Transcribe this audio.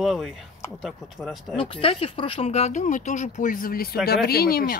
Головы. Вот так вот вырастает. Ну, кстати, в прошлом году мы тоже пользовались удобрениями.